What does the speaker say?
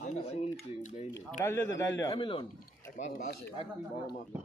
শুনছি। ডাল দে, ডাল দে। মিলন। মাছ ভাসে। বড় মাছ।